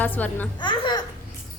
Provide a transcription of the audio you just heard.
స్వర్ణ.